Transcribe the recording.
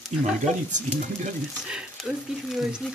I mangalicy, i mangalicy. Wszystkich miłośników.